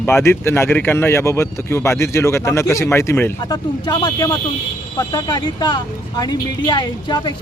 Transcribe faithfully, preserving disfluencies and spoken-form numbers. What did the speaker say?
बाधित नागरिकांना याबाबत किंवा बाधित जे लोक आहेत त्यांना कशी माहिती मिळेल? आता तुमच्या माध्यमातून पत्रकारिता आणि मीडिया यांच्यापेक्षा.